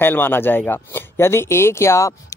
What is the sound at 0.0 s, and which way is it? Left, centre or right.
Speech, left.